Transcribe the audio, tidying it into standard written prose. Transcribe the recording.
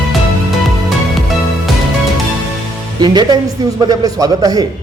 India times न्यूजमध्ये आपले स्वागत आहे.